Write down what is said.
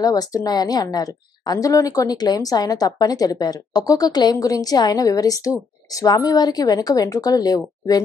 వస్తున్నాయని అన్నారు. అందులోని కొన్ని క్లెయిమ్స్ ఆయన తప్పని తెలిపారు. ఒక్కొక్క క్లెయిమ్ గురించి ఆయన వివరిస్తూ, స్వామివారికి వెనుక వెంట్రుకలు లేవు.